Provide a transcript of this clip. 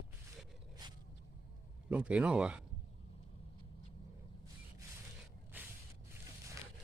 ลงใส่นอวะ